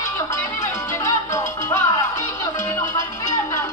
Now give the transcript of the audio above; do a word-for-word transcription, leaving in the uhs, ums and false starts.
Niños que viven pecando, niños que nos maltratan.